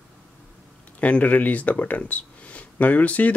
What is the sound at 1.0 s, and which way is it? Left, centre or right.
Speech, left.